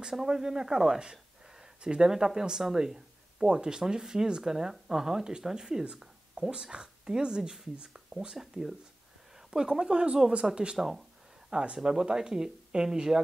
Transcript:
Que você não vai ver minha carocha. Vocês devem estar pensando aí, pô, questão de física, né? Aham, questão de física. Com certeza de física, com certeza. Pô, e como é que eu resolvo essa questão? Ah, você vai botar aqui MGH.